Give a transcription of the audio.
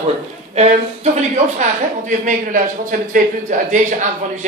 Toch wil ik u ook vragen, want u heeft mee kunnen luisteren, wat zijn de twee punten uit deze aan van u?